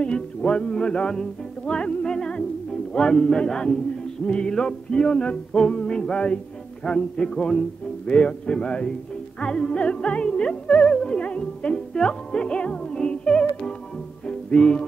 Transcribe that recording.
I drømmeland, Drømmeland, drømmeland, smiler pigerne på min vej, kan det kun være til mig. Alle vegne møder jeg den største ærlighed. Ved.